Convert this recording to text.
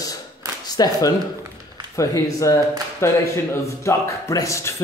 Stefan for his donation of duck breast.